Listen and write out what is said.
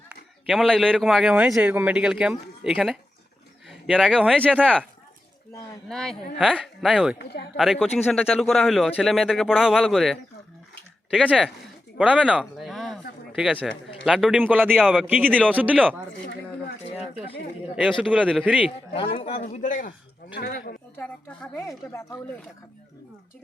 কেমন লাগলো? এরকম আগে হয়েছে এরকম মেডিকেল ক্যাম্প এখানে? এর আগে হয়েছে এটা? হ্যাঁ, নাই হয়। আর এই কোচিং সেন্টার চালু করা হলো, ছেলে মেয়েদেরকে পড়াও ভালো করে, ঠিক আছে? পড়াবে না? ঠিক আছে। লাড্ডু ডিম কলা দেওয়া হবে। কি কি দিল? ওষুধ দিল? এই ওষুধগুলো দিল ফ্রি। এটার একটা খাবে, এটা ব্যথা হলে এটা খাবে।